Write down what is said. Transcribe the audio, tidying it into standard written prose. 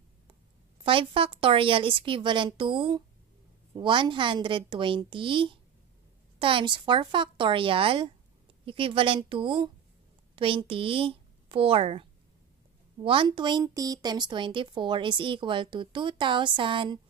5 factorial is equivalent to 120 times 4 factorial equivalent to 24. 120 times 24 is equal to 2,000.